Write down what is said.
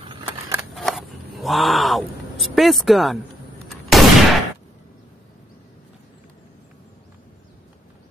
Wow, space gun.